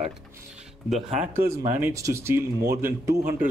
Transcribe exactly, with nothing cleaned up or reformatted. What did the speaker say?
The hackers managed to steal more than two hundred.